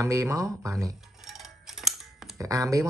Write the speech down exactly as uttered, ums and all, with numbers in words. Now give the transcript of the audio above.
មេមកបាទនេះអាមេ។